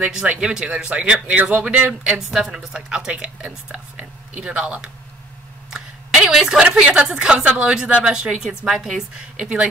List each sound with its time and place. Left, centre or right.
0.0 s speech: centre
1.9 s speech: centre
5.7 s a sound: centre
6.7 s speech: centre